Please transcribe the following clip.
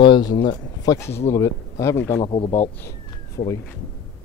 And that flexes a little bit. I haven't done up all the bolts fully.